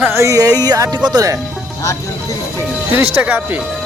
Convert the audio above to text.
এই আটি কত রে? 30 টাকা আটি।